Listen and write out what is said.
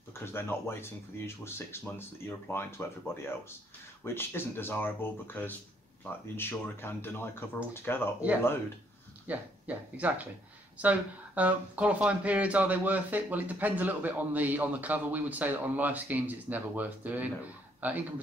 Because they're not waiting for the usual 6 months that you're applying to everybody else, which isn't desirable because like the insurer can deny cover altogether or load. Yeah, exactly. So qualifying periods, are they worth it? Well, it depends a little bit on the cover. We would say that on life schemes, it's never worth doing. No. Income